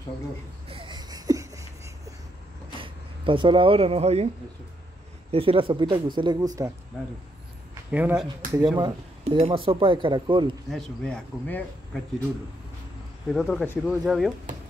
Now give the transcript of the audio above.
Sabroso. Pasó la hora, ¿no, Javier? Eso. Esa es la sopita que a usted le gusta. Claro. Es una, se llama sopa de caracol. Eso, vea, comer cachirulo. ¿El otro cachirulo ya vio?